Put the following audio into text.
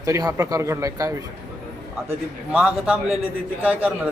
तरी हा प्रकार घडलाय, काय विषय? आता ते महाग थांबलेले ते काय करणार?